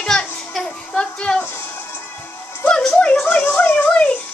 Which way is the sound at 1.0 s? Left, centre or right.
Centre.